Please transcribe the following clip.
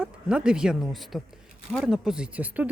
На 90. Гарна позиція.